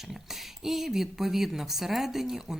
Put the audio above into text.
І, відповідно, всередині у